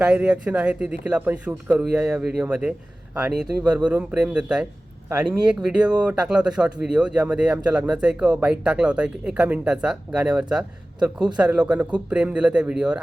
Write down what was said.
काय रिॲक्शन आहे ते देखील आपण शूट करूया या व्हिडिओमध्ये. आणि तुम्ही भरभरून प्रेम देताय. आणि मी एक व्हिडिओ टाकला होता, शॉर्ट व्हिडिओ, ज्यामध्ये आमच्या लग्नाचा एक बाईट टाकला होता एका मिनिटाचा गाण्यावरचा. तर खूप साऱ्या लोकांना खूप प्रेम दिलं त्या व्हिडिओवर.